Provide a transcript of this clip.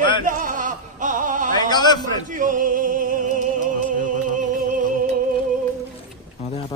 Venga de frente.